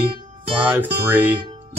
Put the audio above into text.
53.